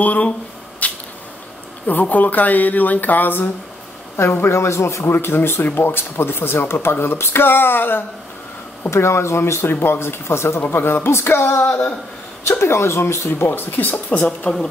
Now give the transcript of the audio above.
Eu vou colocar ele lá em casa. Aí eu vou pegar mais uma figura aqui da Mystery Box pra poder fazer uma propaganda pros caras. Vou pegar mais uma Mystery Box aqui pra fazer outra propaganda pros caras. Deixa eu pegar mais uma Mystery Box aqui só pra fazer uma propaganda.